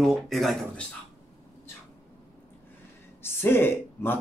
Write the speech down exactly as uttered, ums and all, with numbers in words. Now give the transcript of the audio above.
を描いたのでした。聖マ